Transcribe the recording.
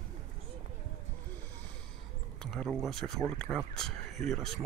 Här roar sig folk med att hyra små.